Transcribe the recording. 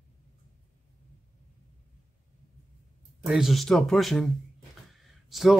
A's are still pushing. Still